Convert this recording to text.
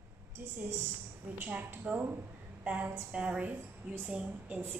This is retractable belt beret using in